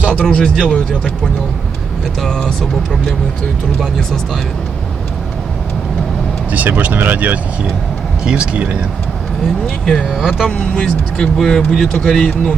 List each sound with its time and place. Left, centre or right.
0.2 s speech: centre
2.2 s speech: centre
3.8 s speech: centre
6.5 s speech: right
8.2 s speech: centre
10.2 s speech: centre
10.5 s speech: left